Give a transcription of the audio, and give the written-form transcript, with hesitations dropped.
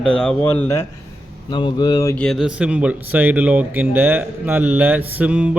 അതുപോലെ തന്നെ നമുക്ക് നോക്കിയത് സിമ്പിൾ സൈഡ് ലോക്കിന്റെ നല്ല സിമ്പിൾ.